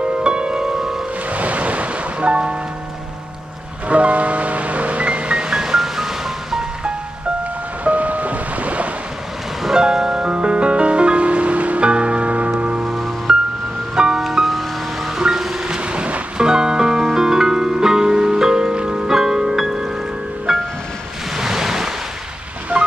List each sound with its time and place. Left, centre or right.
0.0 s music: right
1.3 s music: right
3.9 s music: right; by 6.6 s centre
7.8 s ocean: right
9.6 s music: centre; by 12.8 s right
13.3 s music: centre
14.1 s music: centre
15.1 s music: centre
17.0 s music: centre
20.5 s music: centre
21.4 s waves: centre